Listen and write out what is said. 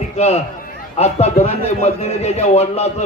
आता धनंजय मदनेने त्याच्या वडिलाचं.